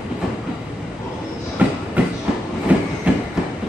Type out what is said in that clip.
この電車は長距離です。